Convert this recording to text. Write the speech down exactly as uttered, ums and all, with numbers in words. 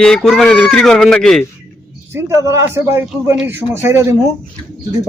এই কুরবানিতে বিক্রি করবেন নাকি? চিন্তাধারা আছে ভাই, কুরবানির সময় সাইরা দিমু যদি।